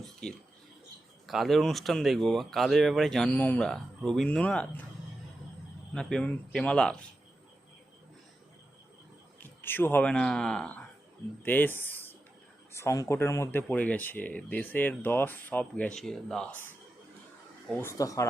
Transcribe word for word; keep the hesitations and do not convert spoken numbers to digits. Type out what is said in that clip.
মুশকিল। কাদের অনুষ্ঠান দেখবো বা কাদের ব্যাপারে জানবো আমরা? রবীন্দ্রনাথ না প্রেম প্রেমালাপ? কিচ্ছু হবে না। দেশ সংকটের মধ্যে পড়ে গেছে, দেশের দশ সব গেছে দাস, অবস্থা খারাপ।